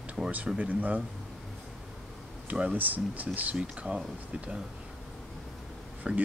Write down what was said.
Towards forbidden love? Do I listen to the sweet call of the dove? Forgive.